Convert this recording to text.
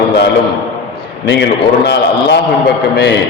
இருந்தாலும் நீங்கள் ஒரு நாள் அல்லாஹ்வின் பக்கமே.